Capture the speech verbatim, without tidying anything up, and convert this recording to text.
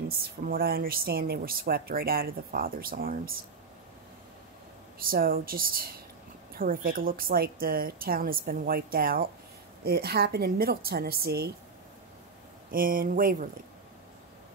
From what I understand, they were swept right out of the father's arms. So just horrific. It looks like the town has been wiped out. It happened in Middle Tennessee, in Waverly.